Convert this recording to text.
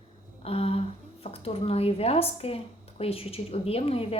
Фактурної в'язки, такої чуть-чуть об'ємної.